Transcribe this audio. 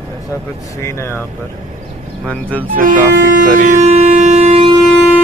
ऐसा कुछ सीन है यहाँ पर, मंजिल से काफ़ी करीब।